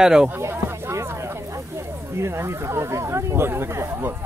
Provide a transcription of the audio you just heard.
Shadow. Even I need to hold these. Look, look, look.